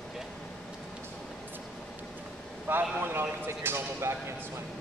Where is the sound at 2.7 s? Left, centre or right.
Right.